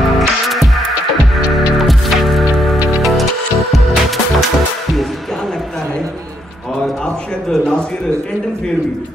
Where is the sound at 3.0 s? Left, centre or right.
Centre.